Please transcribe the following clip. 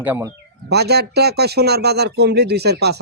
কেমন? বাজারটা কয় সোনার বাজার কমলে 2, 4, 5।